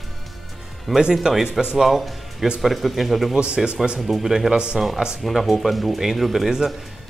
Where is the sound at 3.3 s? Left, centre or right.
Right.